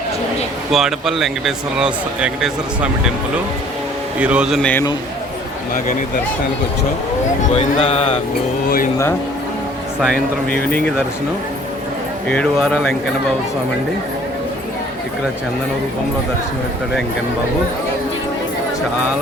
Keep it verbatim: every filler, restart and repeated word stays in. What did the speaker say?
వాడపల్లి వెంకటేశ్వరరావు వెంకటేశ్వర స్వామి temple. ఈరోజు నేను మా గని దర్శనానికి వచ్చాం. గోవిందా గోవిందా. సాయంత్రం ఈవినింగ్ దర్శనం. ఏడు వారాల వెంకన్న బాబు స్వామి అండి. ఇక్కడ చందన రూపంలో దర్శనం ఇస్తాడు వెంకన్న బాబు. చాలా.